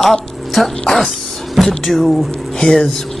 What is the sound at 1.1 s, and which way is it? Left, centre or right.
Music, centre.